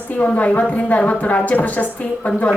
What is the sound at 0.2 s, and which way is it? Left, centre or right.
A woman's voice, left.